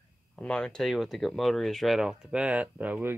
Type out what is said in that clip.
I'm not going to tell you what the motor is right off the bat, but I will.